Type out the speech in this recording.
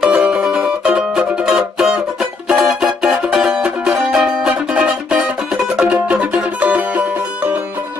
(no speech)